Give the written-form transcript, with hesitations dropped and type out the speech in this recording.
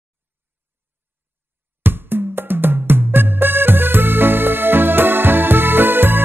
(no speech)